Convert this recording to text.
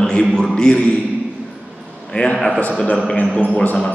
Menghibur diri, ya, atau sekedar pengen kumpul sama